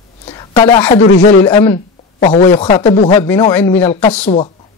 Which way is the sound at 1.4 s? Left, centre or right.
Centre.